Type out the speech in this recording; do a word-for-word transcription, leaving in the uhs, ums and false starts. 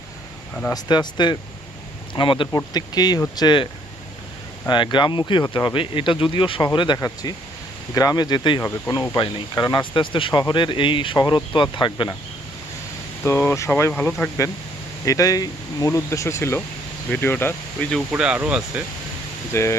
আর আস্তে আস্তে আমাদের প্রত্যেককেই হচ্ছে গ্রামমুখী হতে হবে। এটা যদিও শহরে দেখাচ্ছি, গ্রামে যেতেই হবে, কোনো উপায় নেই, কারণ আস্তে আস্তে শহরের এই শহরত্ব আর থাকবে না। তো সবাই ভালো থাকবেন, এটাই মূল উদ্দেশ্য ছিল ভিডিওটার। ওই যে উপরে আরও আছে যে।